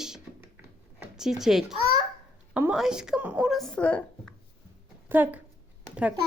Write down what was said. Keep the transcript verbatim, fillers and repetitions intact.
Çiçek. Ama aşkım orası. Tak. Tak.